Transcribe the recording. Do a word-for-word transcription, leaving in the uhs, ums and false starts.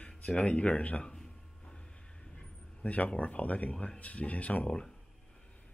只能一个人上。那小伙跑得还挺快，自己先上楼了。